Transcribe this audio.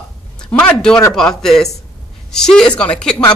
My daughter bought this. She is going to kick my